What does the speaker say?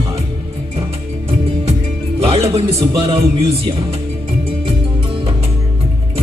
Hall, Rallabandi Subbarao museum.